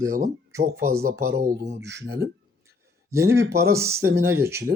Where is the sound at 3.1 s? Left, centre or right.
Centre.